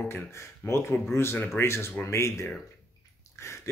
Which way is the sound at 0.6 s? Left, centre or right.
Left.